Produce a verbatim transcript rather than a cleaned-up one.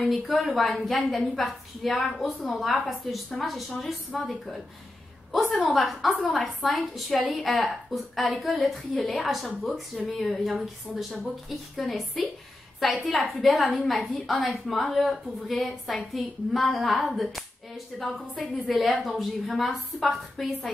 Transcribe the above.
Une école ou à une gang d'amis particulière au secondaire parce que justement j'ai changé souvent d'école. Au secondaire, en secondaire cinq, je suis allée euh, à l'école Le Triolet à Sherbrooke, si jamais il euh, y en a qui sont de Sherbrooke et qui connaissaient. Ça a été la plus belle année de ma vie, honnêtement, là, pour vrai, ça a été malade. Euh, j'étais dans le conseil des élèves, donc j'ai vraiment super trippé. Ça a